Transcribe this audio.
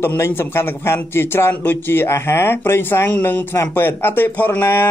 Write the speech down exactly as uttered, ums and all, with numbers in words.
ទំនិញសំខាន់ៗជាច្រើនដូចជាអាហារ ប្រេងសាំង និងថ្នាំពេទ្យ។ អតិផរណា។